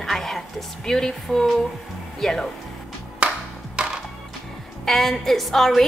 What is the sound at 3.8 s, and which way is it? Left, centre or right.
Music, centre.